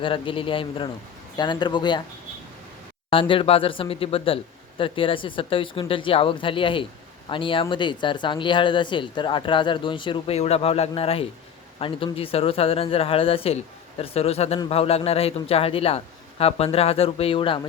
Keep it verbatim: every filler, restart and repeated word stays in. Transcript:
घरात गेलेली आहे मित्रांनो. त्यानंतर बघूया नांदेड बाजार समितीबद्दल, तर तेराशे सत्तावीस क्विंटलची आवक झाली आहे आणि यामध्ये जर चांगली हळद असेल तर अठरा हजार दोनशे रुपये एवढा भाव लागणार आहे. आणि तुमची सर्वसाधारण जर हळद असेल तर सर्वसाधारण भाव लागणार आहे तुमच्या हळदीला हा पंधरा हजार रुपये एवढा.